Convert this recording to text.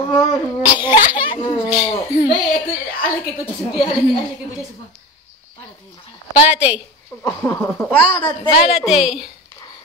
Ve, hazle que escuche su pie, hazle que escuche su pie. Párate. Párate. Párate. Párate.